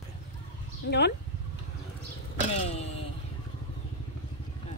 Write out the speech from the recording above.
Yun? Nih.